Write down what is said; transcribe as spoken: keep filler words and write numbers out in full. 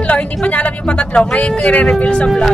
Hindi pa niya alam yung patatlo. Ngayon ko i-reveal sa vlog.